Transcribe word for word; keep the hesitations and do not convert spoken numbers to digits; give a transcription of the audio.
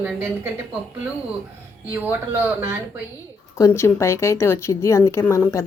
అండి, ఎందుకంటే పప్పులు ఈ ఊటలో నానిపోయి కొంచెం పైకైతే వచ్చిద్ది. అందుకే మనం పెద్ద.